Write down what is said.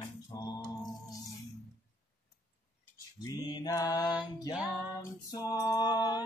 Tong Chwinang Gyamtso.